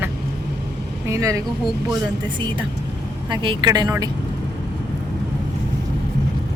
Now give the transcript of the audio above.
ಮೇಲ್ವರೆಗೂ ಹೋಗ್ಬೋದಂತೆ ಸೀದಾ. ಹಾಗೆ ಈ ಕಡೆ ನೋಡಿ.